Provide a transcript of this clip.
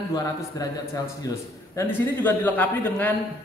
200 derajat Celcius. Dan di sini juga dilengkapi dengan